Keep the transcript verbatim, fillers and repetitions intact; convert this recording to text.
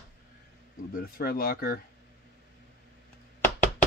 A little bit of thread locker.